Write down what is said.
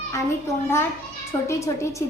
आणि तोंडात छोटी छोटी.